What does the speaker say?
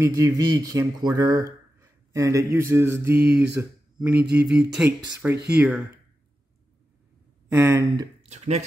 MiniDV camcorder, and it uses these MiniDV tapes right here. And to connect